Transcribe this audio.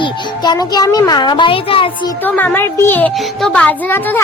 কেন কি আমি মামা বাড়িতে আছি, তো মামার বিয়ে, তো বাজনা তো।